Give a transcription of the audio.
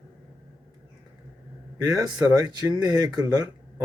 Beyaz Saray, Çinli hackerlar.